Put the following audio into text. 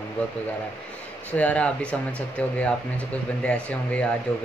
Homework वगैरह। सो यार आप भी समझ सकते होगे, आप में से कुछ बंदे ऐसे होंगे यार जो।